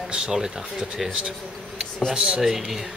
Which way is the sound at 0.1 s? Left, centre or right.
Centre.